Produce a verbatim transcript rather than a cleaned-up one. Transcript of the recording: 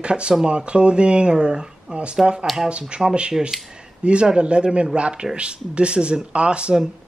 Cut some uh, clothing or uh, stuff. I have some trauma shears. These are the Leatherman Raptors. This is an awesome,